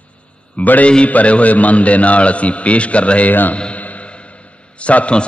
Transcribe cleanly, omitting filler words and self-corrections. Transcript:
بڑے ہی بھرے ہوئے من دے نال اسیں پیش کر رہے ہاں۔ ساتھوں۔